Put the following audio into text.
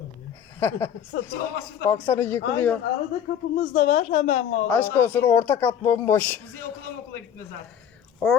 Satılır. Baksana yıkılıyor. Aynen, arada kapımız da var hemen vallahi. Aşk olsun, orta kat bomboş. Kuzey okula gitmez artık.